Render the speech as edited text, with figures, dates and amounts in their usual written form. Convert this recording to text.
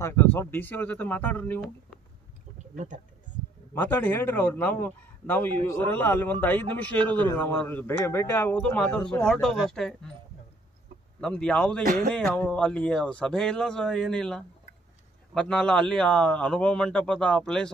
ಆಗ್ತದೆ. ಸ್ವಲ್ಪ DC ಅವ್ರ ಜೊತೆ ಮಾತಾಡ್ರಿ ನೀವು. ಮಾತಾಡಿ ಹೇಳ್ರಿ ಅವ್ರು. ನಾವು ಇವರೆಲ್ಲ ಅಲ್ಲಿ ಒಂದು 5 ನಿಮಿಷ ಇರೋದಿಲ್ಲ. ನಾವು ಅವ್ರಿಗೆ ಭೇಟಿ ಆಗೋದು, ಮಾತಾಡ್ಸೋದು, ಹೊರಟೋದು ಅಷ್ಟೇ. ನಮ್ದು ಯಾವುದೇ ಏನೇ ಯಾವ ಅಲ್ಲಿ ಸಭೆ ಇಲ್ಲ, ಏನಿಲ್ಲ. ಮತ್ತು ನಾನು ಅಲ್ಲಿ ಆ ಅನುಭವ ಮಂಟಪದ ಆ ಪ್ಲೇಸ್.